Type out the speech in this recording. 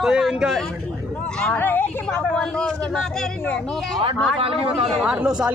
तो ये इनका 8-9 साल की बता दो। 8-9 साल।